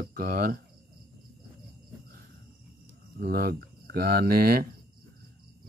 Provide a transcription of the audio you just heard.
चक्कर लगाने।